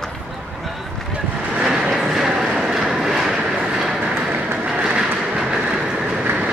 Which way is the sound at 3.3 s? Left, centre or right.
Centre.